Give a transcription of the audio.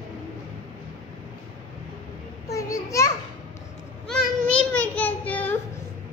Mummy.